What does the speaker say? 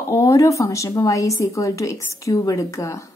ഓരോ ഫംഗ്ഷൻ, ഇപ്പൊ y is equal to x cube എടുക്കുക.